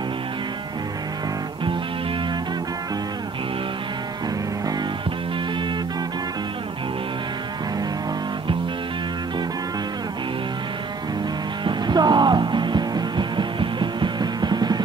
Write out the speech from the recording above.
Stop!